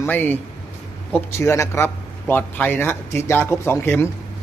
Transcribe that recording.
ไม่ พบเชื้อนะครับ ปลอดภัยนะฮะฉีดยาครบ2เข็ม